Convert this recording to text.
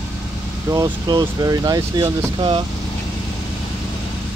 Doors close very nicely on this car.